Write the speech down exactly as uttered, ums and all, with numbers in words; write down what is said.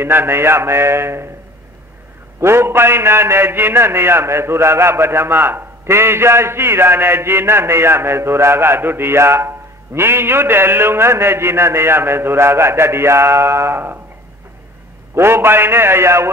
နပ်နိုင်ရမယ်။ ကိုပိုင်တာနဲ့ကျေနပ်နေရမယ်ဆိုတာကပထမ၊ ထင်ရှားရှိတာနဲ့ကျေနပ်နေရမယ်ဆိုတာကဒုတိယ၊ ညီညွတ်တဲ့လုပ်ငန်းနဲ့ကျေနပ်နေရမယ်ဆိုတာကတတိယ။ ကိုပိုင်တဲ့အရာ